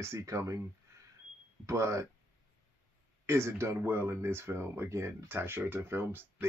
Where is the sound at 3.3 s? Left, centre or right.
Right.